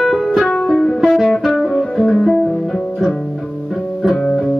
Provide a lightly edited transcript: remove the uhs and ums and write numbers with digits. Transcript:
(no speech)